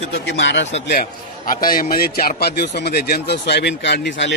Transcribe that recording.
की महाराष्ट्रातल्या आता यामध्ये 4-5 दिवसामध्ये ज्यांचं सोयाबीन काढणीस आले.